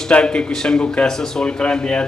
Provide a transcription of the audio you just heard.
इस टाइप के क्वेश्चन को कैसे सोल्व करें, दिया।